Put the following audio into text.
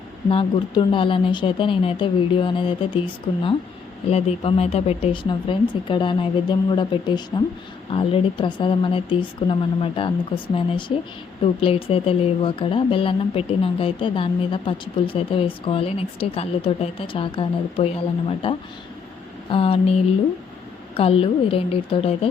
నాకు గుర్తుండాలనేసి అయితే నేనైతే వీడియో అనేది అయితే తీసుకున్నా. ఇలా దీపం అయితే పెట్టేసినాం ఫ్రెండ్స్. ఇక్కడ నైవేద్యం కూడా పెట్టేసినాం. ఆల్రెడీ ప్రసాదం అనేది తీసుకున్నాం అనమాట. అందుకోసమే అనేసి 2 ప్లేట్స్ అయితే లేవు అక్కడ. బెల్లన్నం పెట్టినాక అయితే దాని మీద పచ్చి పులుసు అయితే వేసుకోవాలి. నెక్స్ట్ కళ్ళుతోటి అయితే చాక అనేది పోయాలన్నమాట. నీళ్ళు, కళ్ళు ఈ రెండింటితో అయితే.